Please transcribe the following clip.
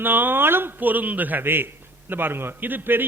நாளும் பொருந்துகவே. இந்த பாருங்க, இது பெரிய.